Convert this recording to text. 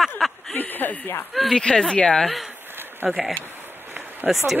Because yeah. Because yeah. Okay. Let's do